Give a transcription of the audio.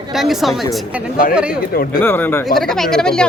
Thank you so much. എന്നാ പറയണ്ടേ? ഇവരൊക്കെ ഭയങ്കര വലിയ.